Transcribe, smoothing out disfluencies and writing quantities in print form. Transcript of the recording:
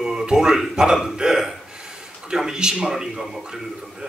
돈을 받았는데 그게 한 20만 원인가 뭐 그랬는 거던데.